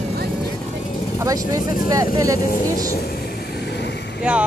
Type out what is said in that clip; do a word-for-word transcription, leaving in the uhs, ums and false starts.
Aber ich weiß jetzt, wer, welcher das ist. Ja.